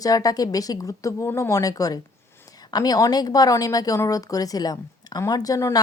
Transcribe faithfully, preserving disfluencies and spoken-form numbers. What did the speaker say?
চাটাকে বেশি গুরুত্বপূর্ণ মনে করে। আমি অনেকবার অনিমাকে অনুরোধ করেছিলাম আমার জন্য।